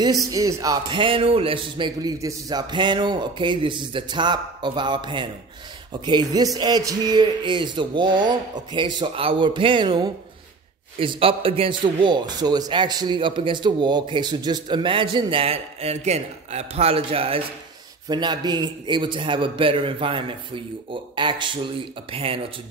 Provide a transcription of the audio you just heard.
This is our panel. Let's just make believe this is our panel. Okay, this is the top of our panel. Okay, this edge here is the wall. Okay, so our panel is up against the wall. So it's actually up against the wall. Okay, so just imagine that. And again, I apologize for not being able to have a better environment for you or actually a panel to